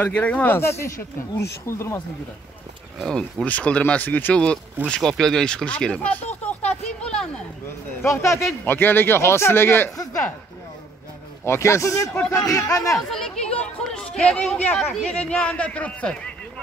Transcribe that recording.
Kerak emas. To'xtating shu yerda. Urush qildirmaslik kerak. Urush qildirmaslik uchun bu urushga olib keladigan ish qilish kerak emas. To'xtating bularni. To'xtating. Aka, lekin hozir sizlarga Sizda. Aka, Dokument ko'rsating qani. Roziligi yo'q qurishga. Keling bu yoqqa, keling, yonida turibsiz.